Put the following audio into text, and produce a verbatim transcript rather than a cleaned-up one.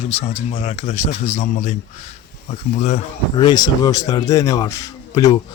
Yarım saatim var arkadaşlar, hızlanmalıyım. Bakın burada Racerverse'lerde ne var? Blue.